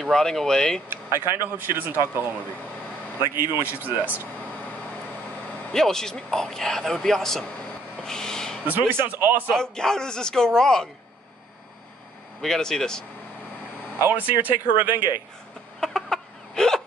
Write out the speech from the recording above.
Rotting away. I kind of hope she doesn't talk the whole movie. Like, even when she's possessed. Yeah, well, she's me. Oh, yeah, that would be awesome. This movie sounds awesome. How does this go wrong? We got to see this. I want to see her take her revenge.